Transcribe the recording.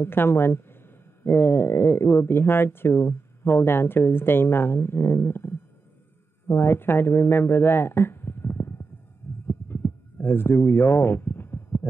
Come when it will be hard to hold on to his daemon, and well, I try to remember that. As do we all.